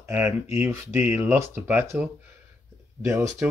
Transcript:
And if they lost the battle, they will still